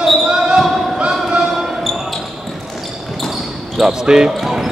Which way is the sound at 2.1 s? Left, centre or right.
Centre.